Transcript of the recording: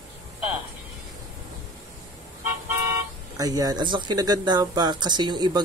Ayan. At sa kinagandahan pa kasi yung iba.